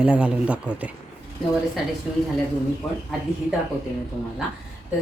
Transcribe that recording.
घालून दाखवते. नऊवारी साड्या शिवून झाल्या दोन्ही पण. आधी ही दाखवते मी तुम्हाला. तर.